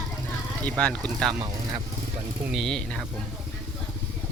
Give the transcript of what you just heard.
นะที่บ้านคุณตาเหมานะครับ วันพรุ่งนี้นะครับผม